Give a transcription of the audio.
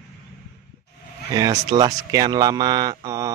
Ya, setelah sekian lama.